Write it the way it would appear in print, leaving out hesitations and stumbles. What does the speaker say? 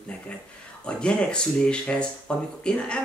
Neked. A gyerekszüléshez, amikor én